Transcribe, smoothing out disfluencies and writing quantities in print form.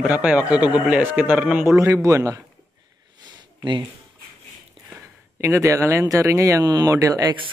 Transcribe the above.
Berapa ya waktu itu gue beli ya? Sekitar 60 ribuan lah. Nih. Ingat ya, kalian carinya yang model X.